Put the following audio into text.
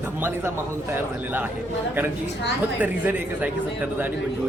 धम्मालीचा माहोल तयार झालेला आहे, कारण की फक्त रिझन एकच आहे की सत्यादादा आणि मंजू.